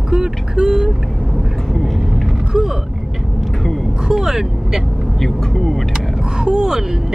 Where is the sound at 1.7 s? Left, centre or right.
Centre.